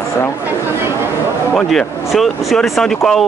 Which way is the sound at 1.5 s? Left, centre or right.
Centre.